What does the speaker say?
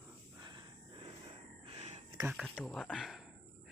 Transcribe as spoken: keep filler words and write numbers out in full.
Nakakatuwa.